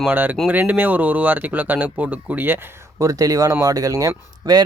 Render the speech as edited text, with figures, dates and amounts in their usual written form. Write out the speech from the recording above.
மாடாக இருக்குங்க. ரெண்டுமே ஒரு வாரத்துக்குள்ளே கன்று போடக்கூடிய ஒரு தெளிவான மாடுகள்ங்க. வேறு.